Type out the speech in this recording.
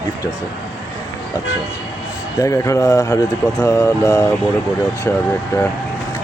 Gift আছে। আচ্ছা আচ্ছা, যাই হোক, এখন আর যদি কথা না বড় করে হচ্ছে আমি একটা।